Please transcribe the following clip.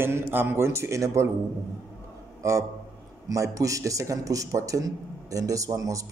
Then I'm going to enable my push, the second push button. Then this one must